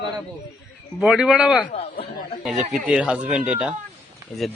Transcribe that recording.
Body বাড়াবা। এই যে প্রীতির হাজবেন্ড এটা, এই যে।